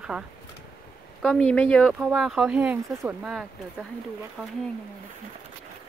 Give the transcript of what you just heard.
คะ ก็มีไม่เยอะเพราะว่าเขาแห้งซะส่วนมาก เดี๋ยวจะให้ดูว่าเขาแห้งยังไงนะคะ